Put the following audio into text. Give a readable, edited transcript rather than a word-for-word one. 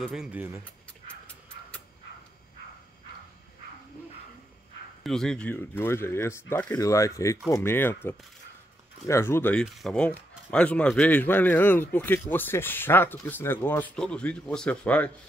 Vender, né? O videozinho de hoje é esse. Dá aquele like aí, comenta, me ajuda aí, tá bom? Mais uma vez, mas Leandro, por que que você é chato com esse negócio? Todo vídeo que você faz.